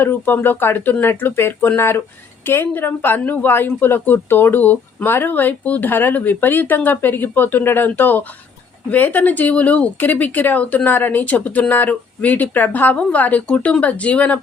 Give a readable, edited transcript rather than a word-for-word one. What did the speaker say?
రూపంలో కడుతున్నట్లు పేర్కొన్నారు. కేంద్రం పన్ను వాయింపులకు తోడు మరోవైపు ధరలు విపరీతంగా పెరిగిపోతుండటంతో వేతన జీవులు ఉక్కిరిబిక్కిరి అవుతున్నారని చెబుతున్నారు. వీటి ప్రభావం వారి కుటుంబ జీవన